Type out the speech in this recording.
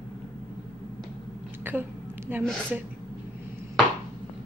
Cool. Now mix it.